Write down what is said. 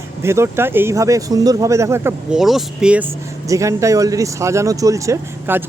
ভেতরটা এইভাবে সুন্দরভাবে দেখো, একটা বড় স্পেস যেখানটায় অলরেডি সাজানো চলছে কাজ।